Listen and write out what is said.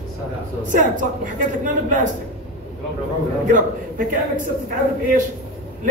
Sand، صح؟ وحكيت لك non plastic grub، فكانك صرت تعرف إيش؟